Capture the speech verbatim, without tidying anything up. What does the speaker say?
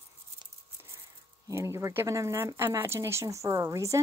You know, you were given an imagination for a reason.